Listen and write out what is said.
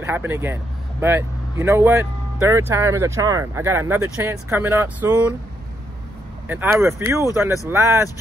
happen again. But you know what? Third time is a charm. I got another chance coming up soon. And I refused on this last